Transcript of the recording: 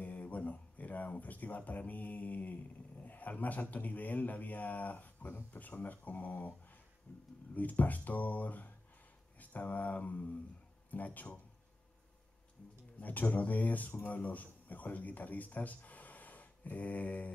Bueno, era un festival para mí al más alto nivel. Había, bueno, personas como Luis Pastor, estaba Nacho Rodés, uno de los mejores guitarristas.